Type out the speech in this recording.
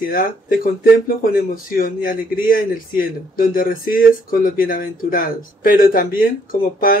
Te contemplo con emoción y alegría en el cielo, donde resides con los bienaventurados, pero también como Padre.